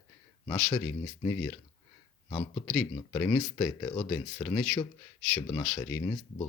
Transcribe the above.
Наша рівність невірна. Нам потрібно перемістити один сірничок, щоб наша рівність була.